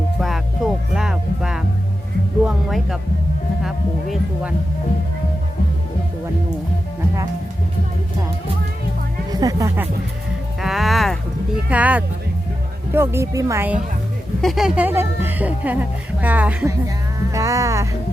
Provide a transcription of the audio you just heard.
ฝากโชคลาภฝาก ดวงไว้กับนะคะ ปู่เวสสุวรรณ เวสสุวรรณโนนะคะ ค่ะ ค่ะดีค่ะ โชคดีปีใหม่ ค่ะ ค่ะ